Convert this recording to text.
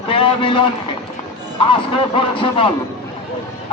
প্যাভিলিয়নে আশ্রয় পড়েছে বল।